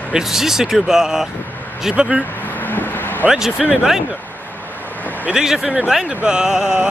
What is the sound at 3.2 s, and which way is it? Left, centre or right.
Speech, centre.